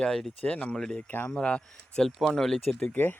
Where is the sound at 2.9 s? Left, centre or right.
Left.